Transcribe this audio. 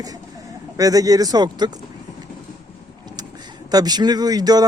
Ve de geri soktuk. Tabi şimdi bu videodan